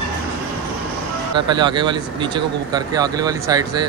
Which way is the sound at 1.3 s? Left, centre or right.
Centre.